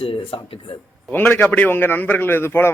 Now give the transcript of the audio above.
சாப்பிட்டுக்கிறது. உங்களுக்கு அப்படி உங்க நண்பர்கள் இது போல.